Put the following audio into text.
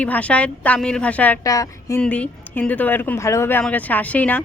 ভাষায়, তামিল ভাষা একটা, হিন্দি। হিন্দি তো এরকম ভালোভাবে আমার কাছে আসেই না।